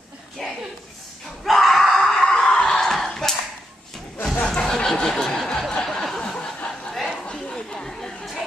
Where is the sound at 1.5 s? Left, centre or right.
Centre.